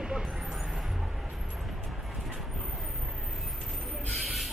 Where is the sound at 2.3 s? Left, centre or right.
Centre.